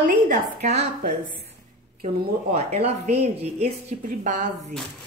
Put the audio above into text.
Além das capas, que eu não, ó, ela vende esse tipo de base.